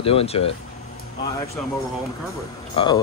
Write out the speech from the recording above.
Doing to it? Actually, I'm overhauling the carburetor. Oh,